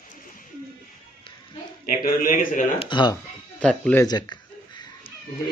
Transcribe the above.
একটা লয়ে গেছে কেন? হ্যাঁ, থাক, লয়ে যাক।